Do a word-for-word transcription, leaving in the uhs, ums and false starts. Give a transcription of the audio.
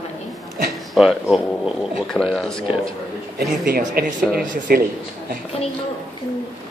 All right, what, what, what, what can I ask it? Anything else? Anything, anything silly? Can you can.